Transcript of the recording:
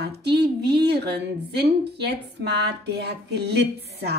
Die Viren sind jetzt mal der Glitzer.